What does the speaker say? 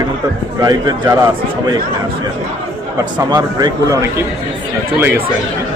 ঘন্টা ড্রাইভের যারা আছে সবাই এখানে আসে আর কি। But summer break বলে অনেকেই চলে গেছে আর কি।